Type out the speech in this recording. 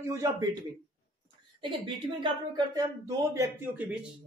Use of between. देखिए between का प्रयोग करते हैं हम दो व्यक्तियों के बीच।